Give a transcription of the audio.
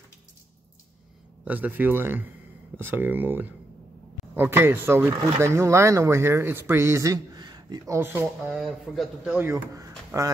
That's the fuel line. That's how you remove it. Okay, so we put the new line over here. It's pretty easy. Also, I forgot to tell you,